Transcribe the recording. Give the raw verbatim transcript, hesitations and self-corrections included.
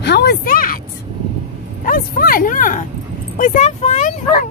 How was that? That was fun, huh? Was that fun?